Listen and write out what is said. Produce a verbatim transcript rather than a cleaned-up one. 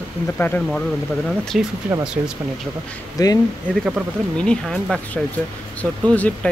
இந்த pattern model வந்து பார்த்தீங்கன்னா த்ரீ ஃபிஃப்டி நம்ம சேல்ஸ் பண்ணிகிட்ருக்கோம். தென் இதுக்கப்புறம் பார்த்தீங்கன்னா mini handbag types. So two zip.